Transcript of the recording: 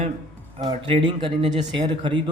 Trading કરીને જે share ખરીદો.